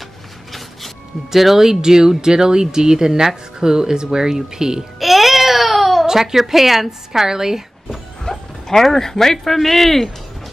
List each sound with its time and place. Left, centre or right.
0.5 s speech: centre
4.9 s baby cry: centre
6.0 s speech: centre
7.9 s speech: centre